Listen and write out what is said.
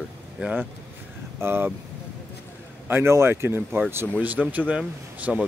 Yeah. I know I can impart some wisdom to them, some of